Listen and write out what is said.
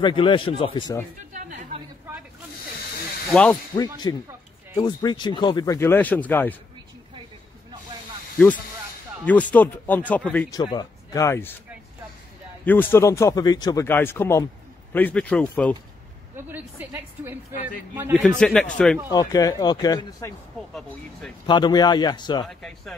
Regulations officer. Whilst breaching, it was breaching COVID regulations, guys. You were stood on top of each other, guys. You were stood on top of each other, guys. Come on, please be truthful. We're going to sit next to him for my You can sit next to him. Okay, okay. You're in the same support bubble, you two. Pardon, we are, yes, sir. Right, okay, so.